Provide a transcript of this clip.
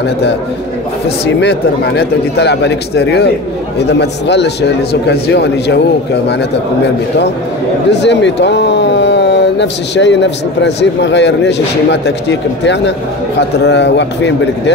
معناتها في ال 6 متر، معناتها انت تلعب à l'extérieur، إذا ما تستغلش les occasions اللي جاوك معناتها première mi-temps. deuxième mi-temps نفس الشيء، نفس ال principe، ما غيرناش ال schéma tactique نتاعنا خاطر واقفين بالقدا.